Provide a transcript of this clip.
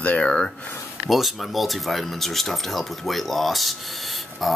There. Most of my multivitamins are stuff to help with weight loss.